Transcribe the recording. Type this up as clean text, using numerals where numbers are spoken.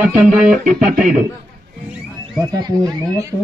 31-25. Basapur 30.